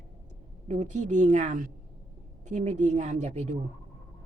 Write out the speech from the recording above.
ดูที่ดีงาม ที่ไม่ดีงามอย่าไปดู